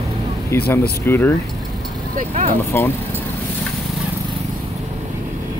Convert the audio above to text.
He's on the scooter, Like, oh. On the phone.